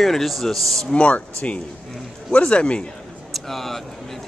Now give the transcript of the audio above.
Hearing that this is a smart team. What does that mean? I mean,